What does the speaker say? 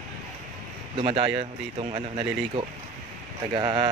Dumadayo ditong ano, naliligo. Taga